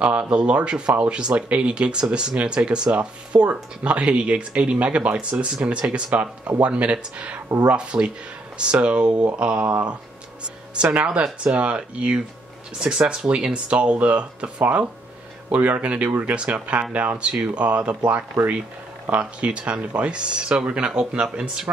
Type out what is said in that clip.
The larger file, which is like 80 gigs, so this is going to take us 80 gigs, 80 megabytes, so this is going to take us about 1 minute roughly. So now that you've successfully installed the file, what we are going to do, we're just going to pan down to the BlackBerry Q10 device. So we're going to open up Instagram.